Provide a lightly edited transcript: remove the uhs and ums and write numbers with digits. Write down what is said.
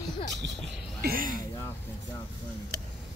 Wow, y'all think y'all funny.